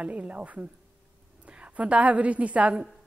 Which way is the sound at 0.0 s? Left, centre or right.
Right.